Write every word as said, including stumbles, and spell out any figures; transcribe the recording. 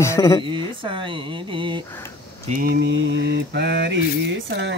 साइली तिमी परी।